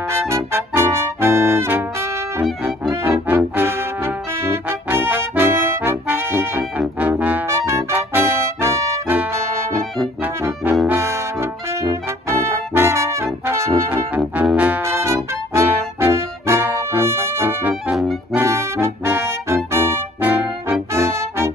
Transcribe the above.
(no speech)